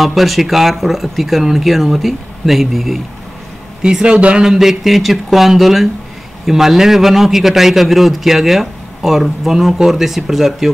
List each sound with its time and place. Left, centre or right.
0.0 s a man's voice: centre
3.8 s speech: centre
4.5 s a man's voice: centre